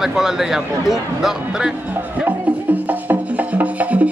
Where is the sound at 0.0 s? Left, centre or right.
Centre.